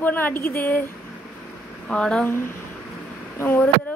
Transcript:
போனால் அடிக்குது. ஆடா, ஒரு தடவை.